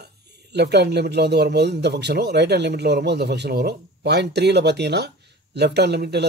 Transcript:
Left hand லிமிட்டில் வந்து வரும்போது இந்த ஃபங்க்ஷனும், ரைட் ஹேண்ட் லிமிட்டில் வரும்போது இந்த ஃபங்க்ஷனும் வரும். பாயிண்ட் த்ரீயில் பார்த்தீங்கன்னா லெஃப்ட் ஹேண்ட் லிமிட்டில்.